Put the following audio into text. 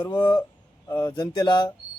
सर्व जनतेला.